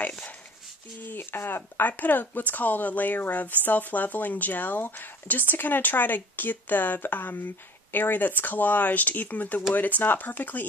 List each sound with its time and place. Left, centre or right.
1.0 s speech: left